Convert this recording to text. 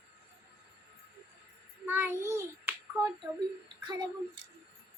नाही, खोटं खरं बोलतो.